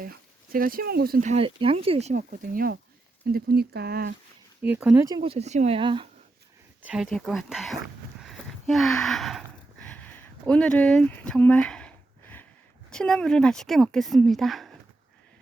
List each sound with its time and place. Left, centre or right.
0.0 s speech: right
4.6 s speech: centre
5.0 s speech: centre
6.8 s speech: centre
8.2 s a sound: centre
12.9 s speech: centre